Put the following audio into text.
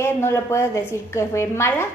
No lo puedo decir que fue mala.